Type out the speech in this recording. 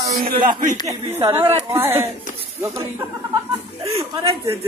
Lah bisa wae. Yo keli. Ora.